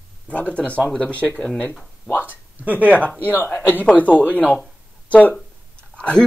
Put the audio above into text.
Raghav done a song with Abhishek and Nil. What? Yeah. You know, and you probably thought, you know, so who